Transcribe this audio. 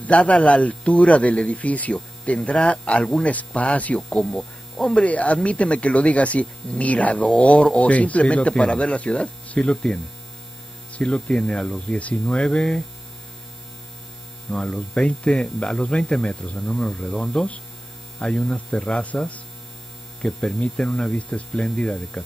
Dada la altura del edificio, ¿tendrá algún espacio como, hombre, admíteme que lo diga así, mirador o simplemente para ver la ciudad? Sí lo tiene. Sí lo tiene a los 19, no, a los 20 metros en números redondos, hay unas terrazas que permiten una vista espléndida de